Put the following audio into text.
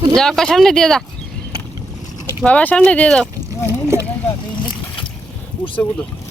যাও সামনে দিয়ে যা বাবা, সামনে দিয়ে দাও। উঠছে বুধ।